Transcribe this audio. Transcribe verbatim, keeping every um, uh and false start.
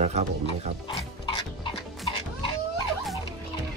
นะครับผมนี่ครับ